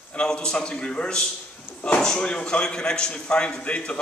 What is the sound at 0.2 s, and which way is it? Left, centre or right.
A man's voice, centre.